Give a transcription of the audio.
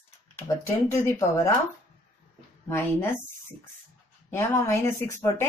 அப்போ 10 to the power of minus 6. ஏமா -6 போட்டேன்?